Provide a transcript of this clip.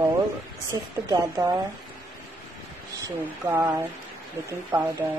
Bowl, sift together sugar, baking powder,